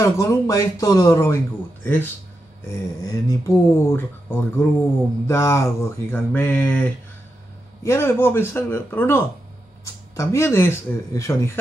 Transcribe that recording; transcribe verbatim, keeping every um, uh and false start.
Columba es todo lo de Robin Hood. Es eh, Nippur, Orgrim, Dago, Gilgamesh. Y ahora me pongo a pensar, pero no. También es eh, Johnny.